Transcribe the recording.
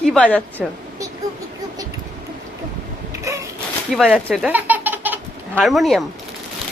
কি বাজাচ্ছ? কি বাজাচ্ছ এটা? হারমোনিয়াম।